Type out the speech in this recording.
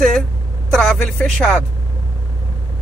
Você trava ele fechado.